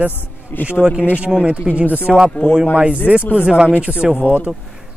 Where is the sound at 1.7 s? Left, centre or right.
Right.